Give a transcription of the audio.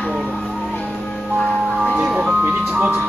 比你一个一。